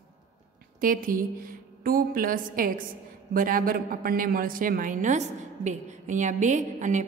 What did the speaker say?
તેથી 2 plus x બરાબર આપણને મળશે -2. અહીંયા બે અને